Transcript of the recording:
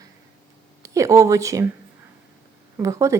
І овочі. Виходить.